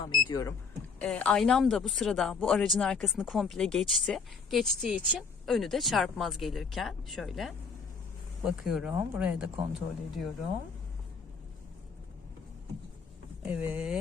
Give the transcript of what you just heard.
Ediyorum. Aynam da bu sırada bu aracın arkasını komple geçti. Geçtiği için önü de çarpmaz gelirken şöyle bakıyorum. Buraya da kontrol ediyorum. Evet.